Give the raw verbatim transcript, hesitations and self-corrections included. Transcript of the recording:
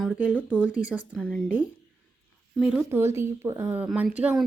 మామిడికాయలు తోలు తీసేస్తున్నానండి. మీరు తోలు తీయ మంచిగా.